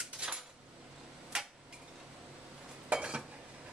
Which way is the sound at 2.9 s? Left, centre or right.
Right.